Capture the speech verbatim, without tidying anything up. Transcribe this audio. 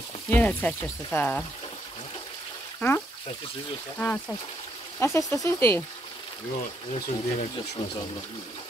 Yenə çəkirsiniz, hə? Hə? Çəkirsiniz yoxsa? Hə, çək. Nəsə istəsiniz deyin. Yox, elə söz deyirəm ki, düşməsin.